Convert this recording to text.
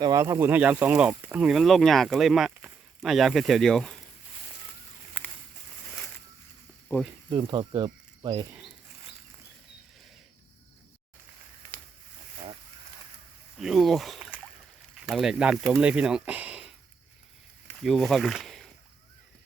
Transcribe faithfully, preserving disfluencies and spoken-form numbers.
แต่ว่าถ้าบุญเขายามสองรอบทางนี้มันโลกยากก็เลยมา มายามแค่เที่ยวเดียว โอ้ยลืมถอดเกิบไป อยู่ หลังเหล็กด้ามจมเลยพี่น้อง อยู่บ่ครับนี่